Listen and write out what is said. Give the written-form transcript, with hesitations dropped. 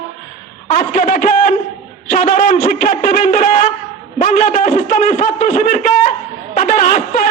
আজকে দেখেন সাধারণ শিক্ষার্থীবৃন্দরা বাংলাদেশ ইসলামী ছাত্র শিবিরকে তাদের আস্থা।